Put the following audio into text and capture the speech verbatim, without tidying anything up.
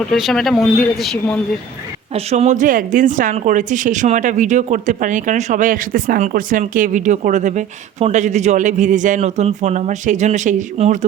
হোটেলের সামনে একটা মন্দির আছে, শিব মন্দির। আর সমুদ্রে একদিন স্নান করেছি, সেই সময়টা ভিডিও করতে পারিনি, কারণ সবাই একসাথে স্নান করছিলাম, কে ভিডিও করে দেবে, ফোনটা যদি জলে ভিজে যায়, নতুন ফোন আমার, সেই জন্য সেই মুহূর্ত।